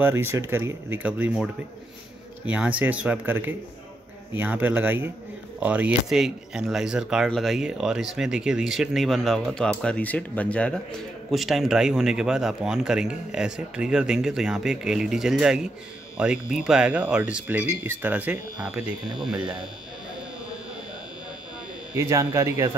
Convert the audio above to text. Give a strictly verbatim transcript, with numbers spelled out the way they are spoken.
बार reset करिए recovery mode पे, यहाँ से स्वैप करके यहाँ पे लगाइए और ये से एनालाइज़र कार्ड लगाइए और इसमें देखिए रीसेट नहीं बन रहा होगा तो आपका रीसेट बन जाएगा। कुछ टाइम ड्राई होने के बाद आप ऑन करेंगे, ऐसे ट्रिगर देंगे तो यहाँ पे एक L E D जल जाएगी और एक बीप आएगा और डिस्प्ले भी इस तरह से यहाँ पे देखने को मिल जाएगा। ये जानकारी कैसा।